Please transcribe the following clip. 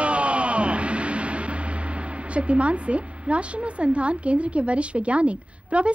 शक्तिमान से राष्ट्रीय अनुसंधान केंद्र के वरिष्ठ वैज्ञानिक प्रोफेसर।